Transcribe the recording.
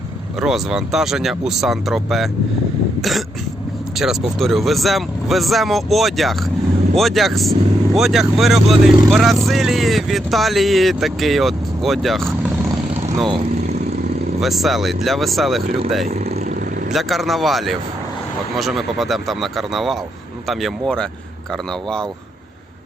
Розвантаження у Сан-Тропе. Ще раз повторю, веземо одяг. Одяг вироблений в Бразилії, в Італії. Такий от одяг, ну, веселий, для веселих людей. Для карнавалів. От може, ми попадемо там на карнавал. Ну, там є море, карнавал.